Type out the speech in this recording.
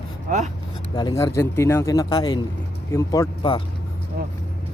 Ha? Galing Argentina ang kinakain. Import pa. Oh.